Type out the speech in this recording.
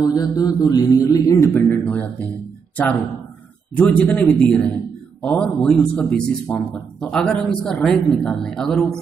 हो जाते हैं तो लीनियरली इंडिपेंडेंट हो जाते हैं चारों, जो जितने भी दिए रहे हैं, और वही उसका बेसिस फॉर्म करते हैं। तो अगर हम इसका रैंक निकाल लें, अगर वो